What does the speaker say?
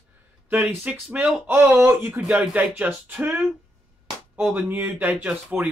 36mm, or you could go Datejust 2 or the new Datejust 40.